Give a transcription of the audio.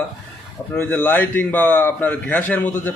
আপনার ওই যে লাইটিং বা আপনার গ্যাসের মতো যে।